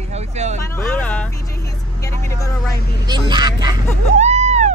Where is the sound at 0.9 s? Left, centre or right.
Centre.